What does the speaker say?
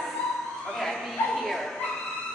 Okay. And be here.